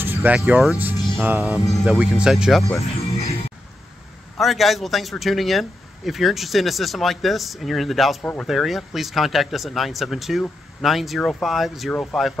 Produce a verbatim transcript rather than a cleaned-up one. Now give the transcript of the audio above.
Backyards um, that we can set you up with. All right, guys, well, thanks for tuning in. If you're interested in a system like this and you're in the Dallas-Fort Worth area, please contact us at nine seven two, nine zero five, zero five five.